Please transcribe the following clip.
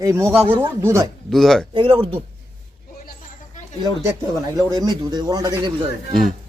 এই মোগা গরু দুধ হয়। দুধ হয়। এগুলো ওর দুধ, এগুলো ওর দেখতে হবে না, এগুলো ওর এমনি দুধ, ওলানটা দেখলে বোঝা যাবে।